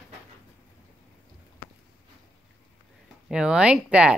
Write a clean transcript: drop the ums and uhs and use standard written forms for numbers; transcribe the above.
You like that,